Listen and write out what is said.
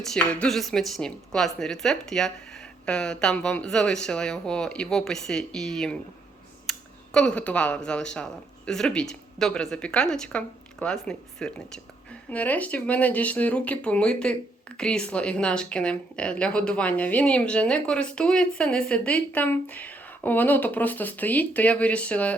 Дуже смачні. Класний рецепт. Я там вам залишила його і в описі, і коли готувала, залишала. Зробіть. Добра запіканочка, класний сирничок. Нарешті в мене дійшли руки помити крісло Ігнашкине для годування. Він їм вже не користується, не сидить там. Воно то просто стоїть, то я вирішила.